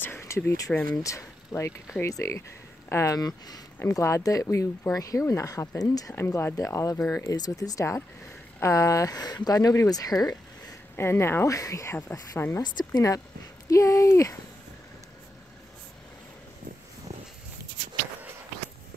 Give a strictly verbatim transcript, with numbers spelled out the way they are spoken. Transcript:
To be trimmed like crazy. Um, I'm glad that we weren't here when that happened. I'm glad that Oliver is with his dad. Uh, I'm glad nobody was hurt. And now we have a fun mess to clean up. Yay!